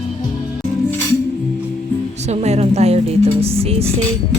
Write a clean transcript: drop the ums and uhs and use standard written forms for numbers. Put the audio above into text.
So, mayroon tayo dito sisig.